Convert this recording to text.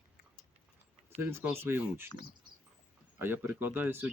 Це він сказав своїм учням. А я перекладаю сьогодні.